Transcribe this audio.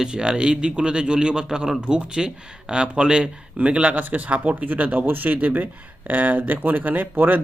আর এই দিকগুলোতে জলীয় বাষ্প এখনও ঢুকছে, ফলে মেঘলা আকাশকে সাপোর্ট কিছুটা অবশ্যই দেবে। দেখুন এখানে পরের।